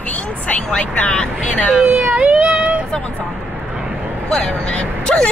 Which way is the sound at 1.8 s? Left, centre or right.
Right.